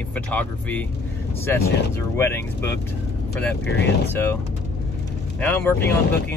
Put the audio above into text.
Photography sessions or weddings booked for that period. So now I'm working on booking